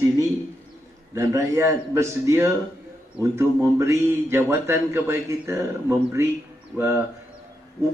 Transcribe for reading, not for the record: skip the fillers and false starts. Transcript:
Sini dan rakyat bersedia untuk memberi jawatan kepada kita, memberi.